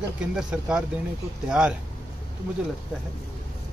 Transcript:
अगर केंद्र सरकार देने को तैयार है तो मुझे लगता है।